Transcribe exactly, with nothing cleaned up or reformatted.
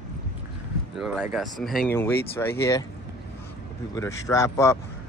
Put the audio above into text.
You know, I got some hanging weights right here for people to strap up.